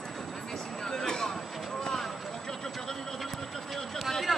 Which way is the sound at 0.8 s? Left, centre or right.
Centre.